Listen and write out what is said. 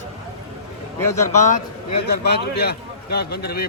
2005, 2005 રૂપિયા, 10, 15, 20.